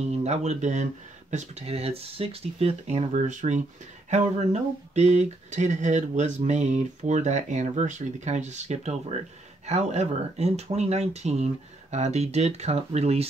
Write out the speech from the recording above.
That would have been Mr. Potato Head's 65th anniversary. However, no big Potato Head was made for that anniversary. They kind of just skipped over it. However, in 2019, they did release